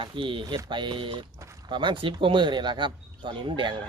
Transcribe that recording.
ที่เฮ็ดไป ประมาณ10กว่ามือนี่แหละครับ ตอนนี้มันแดงแล้ว